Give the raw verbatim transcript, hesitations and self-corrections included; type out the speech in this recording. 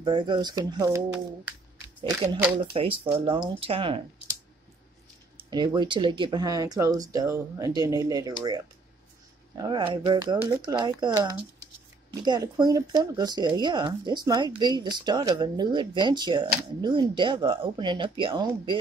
Virgos can hold, they can hold a face for a long time. And they wait till they get behind closed door, and then they let it rip. All right, Virgo, look like uh, you got a Queen of Pentacles here. Yeah, this might be the start of a new adventure, a new endeavor, opening up your own business.